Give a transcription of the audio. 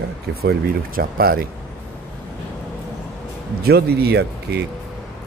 Que fue el virus Chapare. Yo diría que